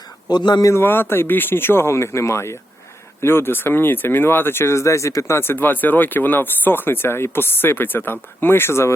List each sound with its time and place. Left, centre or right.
0.8 s speech: left
5.4 s speech: left